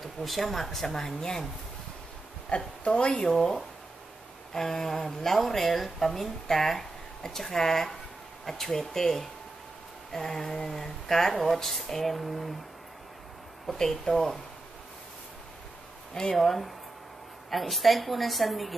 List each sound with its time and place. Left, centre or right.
0.0 s speech: centre
2.5 s speech: left
3.3 s speech: centre
4.6 s a woman's voice: centre
13.7 s speech: centre
16.3 s a woman's voice: centre